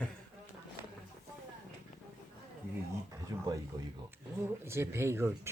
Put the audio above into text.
이게 이 배 좀 봐, 이거. 이제 배 이거.